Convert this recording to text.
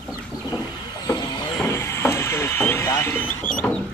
Hay que disfrutar.